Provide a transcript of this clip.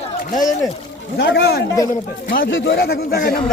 জাগান মাছ ধরে থাকুন, জাগান।